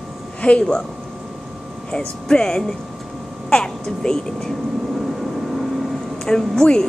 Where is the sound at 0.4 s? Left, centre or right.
Left.